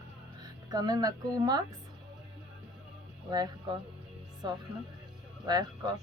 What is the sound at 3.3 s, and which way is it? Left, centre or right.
Speech, centre.